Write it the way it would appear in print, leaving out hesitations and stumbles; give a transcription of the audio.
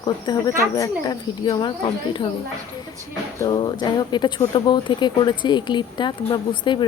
করতে হবে, তবে একটা ভিডিও আমার কমপ্লিট হবে। তো যাই হোক, এটা ছোটো বউ থেকে করেছি এই ক্লিপটা, তোমরা বুঝতেই।